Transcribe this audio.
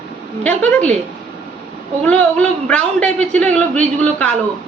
খেয়াল করে দেখলি? ওগুলো ব্রাউন টাইপের ছিল, এগুলো ব্রিজগুলো কালো।